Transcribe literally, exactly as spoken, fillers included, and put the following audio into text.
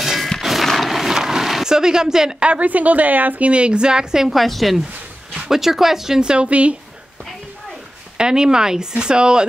Sophie comes in every single day asking the exact same question. What's your question, Sophie? Any mice. Any mice. So